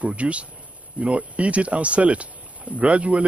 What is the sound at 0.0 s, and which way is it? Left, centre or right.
Speech, right.